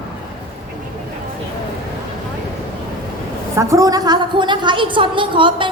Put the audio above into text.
สักครู่นะคะ สักครู่นะคะ อีกช็อตหนึ่งขอเป็น